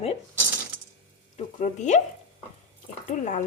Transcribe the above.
টুকরো দিয়ে একটু লাল।